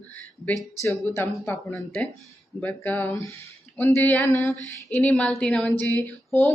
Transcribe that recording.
ಬೆಚ್ಚಗು ತಂಪಾಪುಣಂತೆ. ಬೊಕ ಉಂದು ಯಾನ್ ಇನಿ ಮಲ್ತಿನ ಒಂಜಿ ಹೋಮ್.